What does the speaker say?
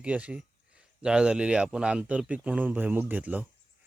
की अशी जाळ झालेली आहे. आपण आंतरपीक म्हणून भुईमुग घेतलं.